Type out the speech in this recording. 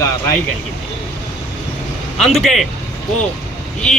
రాయగలిగింది. అందుకే ఈ